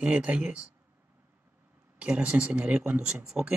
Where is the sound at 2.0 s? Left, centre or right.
Right.